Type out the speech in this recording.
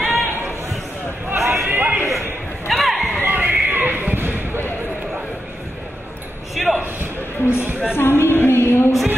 Sammy Mayo.